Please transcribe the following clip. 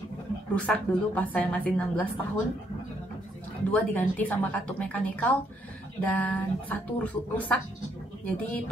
Rusak dulu pas saya masih 16 tahun. Dua diganti sama katup mekanikal dan satu rusak. Jadi